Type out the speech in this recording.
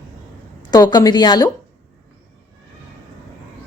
తోక మిరియాలు.